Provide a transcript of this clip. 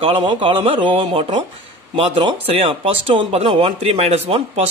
காலமாக ரோவாக மாற்றுறோம். சரியா? ஃபர்ஸ்ட் வந்து பார்த்தீங்கன்னா 1 3 -1.